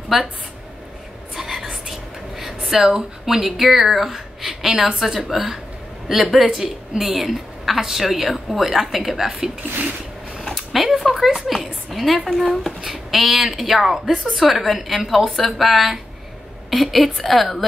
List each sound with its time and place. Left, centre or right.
1.3 s whispering: centre
4.7 s a woman's voice: centre
5.0 s a woman's voice: centre
10.5 s a sound: centre
12.8 s speech: centre